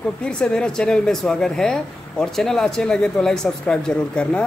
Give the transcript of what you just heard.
को फिर से मेरा चैनल में स्वागत है। और चैनल अच्छे लगे तो लाइक सब्सक्राइब जरूर करना।